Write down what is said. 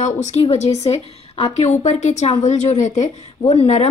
उसकी वजह से आपके ऊपर के चावल जो रहते वो नरम।